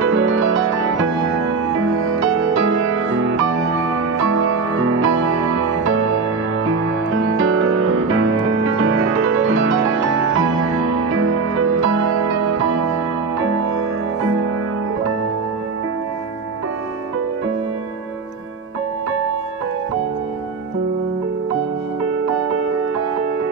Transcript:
(no speech)